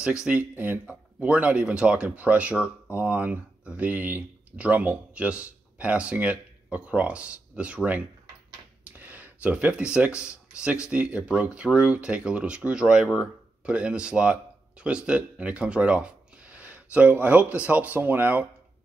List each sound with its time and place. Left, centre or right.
0.0 s speech: centre